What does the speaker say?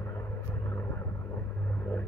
(no speech)